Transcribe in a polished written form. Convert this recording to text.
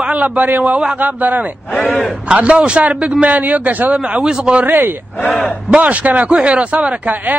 Wacan la baryin waa wax qaab darane. Haddou shaar bigman iyo gashado macawiis qoorreeya, booshkana ku xidho sabarka.